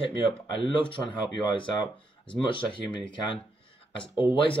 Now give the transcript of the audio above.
Hit me up. I love trying to help you guys out as much as I humanly can. As always,